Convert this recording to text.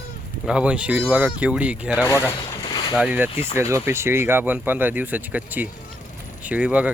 गाभण शेळी बघा केवढी, घेरा बघा. झालेल्या तिसऱ्या झोपे शेळी गाभण, 15 दिवसाची कच्ची शेळी बघा.